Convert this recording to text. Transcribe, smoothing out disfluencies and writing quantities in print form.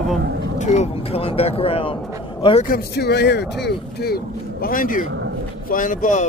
Two of them coming back around. Oh, here comes two right here. Two, behind you, flying above.